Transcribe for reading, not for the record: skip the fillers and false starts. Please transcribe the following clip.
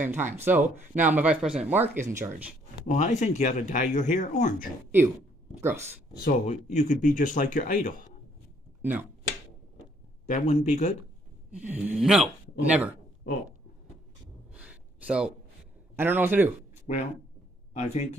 Same time. So now my vice president Mark is in charge. Well, I think you ought to dye your hair orange. Ew. Gross. So you could be just like your idol. No. That wouldn't be good? No. Oh. Never. Oh. So, I don't know what to do. Well, I think